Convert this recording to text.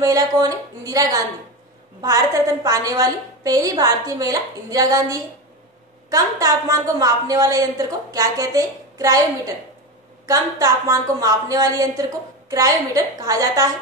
महिला कौन है? इंदिरा गांधी। भारत रत्न पाने वाली पहली भारतीय महिला इंदिरा गांधी है। कम तापमान को मापने वाले यंत्र को क्या कहते हैं? क्रायोमीटर। कम तापमान को मापने वाले यंत्र को क्रायोमीटर कहा जाता है।